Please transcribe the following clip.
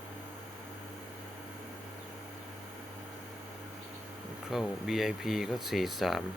เข้า BIP ก็43